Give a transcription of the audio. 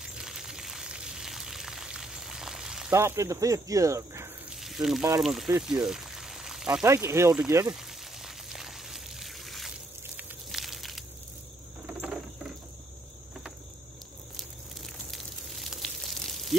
Stopped in the fifth jug. It's in the bottom of the fifth jug. I think it held together.